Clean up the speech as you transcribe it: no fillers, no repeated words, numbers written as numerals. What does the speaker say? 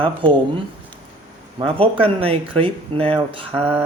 ครับผม มาพบกันในคลิปแนวทา